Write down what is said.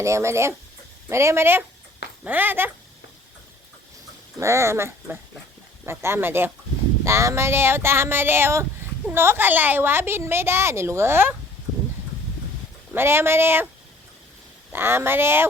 เร็วมาเร็ว มาเร็วมาเร็ว มาจ้ะ มามามามามาตามมาเร็ว ตามมาเร็วตามมาเร็ว นกอะไรวะบินไม่ได้เนี่ยลูกเออ มาเร็วมาเร็ว ตามมาเร็ว